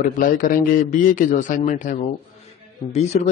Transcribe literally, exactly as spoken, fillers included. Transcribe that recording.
Reply करेंगे। B ए के जो असाइनमेंट है वो बीस रुपये।